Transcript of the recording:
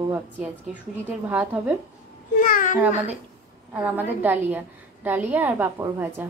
ভাবছি আজকে। সুজিতের ভাত হবে আর আমাদের ডালিয়া আর পাঁপড় ভাজা।